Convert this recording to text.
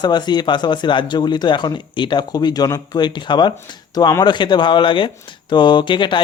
পাশাপাশি রাজ্যগুলিতেও এখন এটা খুবই জনপ্রিয় একটি খাবার। তো আমারও খেতে ভালো লাগে। তো কে কে ট্রাই।